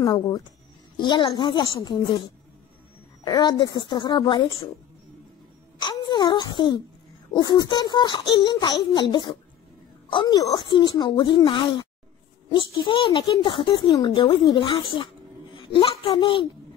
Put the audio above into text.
موجود، يلا جهزي عشان تنزلي. ردت في استغراب وقالت له: انزل أروح فين؟ وفستان فرح إيه اللي انت عايزني البسه؟ أمي وأختي مش موجودين معايا. مش كفاية انك انت خاطفني ومتجوزني بالعافية، لا كمان.